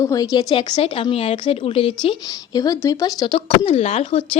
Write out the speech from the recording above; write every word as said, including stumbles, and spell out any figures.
হয়ে গিয়েছে এক সাইড, আমি আর এক সাইড উল্টে দিচ্ছি। এভাবে দুই পাশ যতক্ষণ না লাল হচ্ছে।